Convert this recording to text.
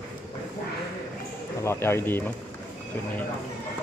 หลอด LED มั้ง ชุดนี้